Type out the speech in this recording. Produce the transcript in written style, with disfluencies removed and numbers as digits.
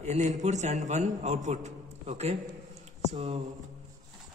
N inputs and one output. Okay, so.